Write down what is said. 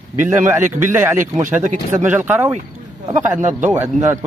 بالله ما عليك، بالله عليكم، واش هذا كيتحسب مجال قروي؟ باقي عندنا الضوء، عندنا.